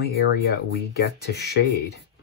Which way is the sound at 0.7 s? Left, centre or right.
Left.